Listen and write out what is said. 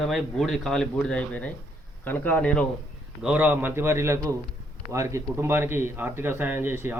బూడిద కాలి బూడిద అయిపోయినాయి. కనుక నేను గౌరవ మంత్రివర్యులకు వారికి కుటుంబానికి ఆర్థిక సాయం చేసి.